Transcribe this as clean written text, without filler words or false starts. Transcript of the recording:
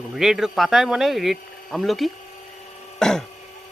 Red পাতায় মানে red আমলকি।